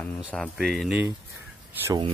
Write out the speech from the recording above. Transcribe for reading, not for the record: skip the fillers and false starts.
Sapi ini sungai.